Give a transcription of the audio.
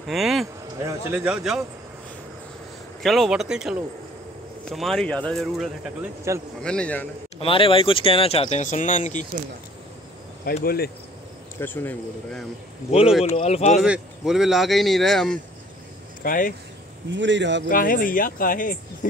अरे चले जाओ जाओ, चलो बढ़ते चलो, तुम्हारी ज्यादा जरूरत है टकले। चल। हमें नहीं जाना। हमारे भाई कुछ कहना चाहते हैं, सुनना इनकी। सुनना। भाई बोले। कछु नहीं बोल रहे हैं हम। बोलो, बोलो, अल्फाज। बोलवे लाग ही नहीं रहे हम। काहे? मुँह नहीं रहा बोलने का। काहे भैया काहे?